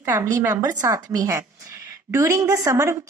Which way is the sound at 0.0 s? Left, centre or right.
Right.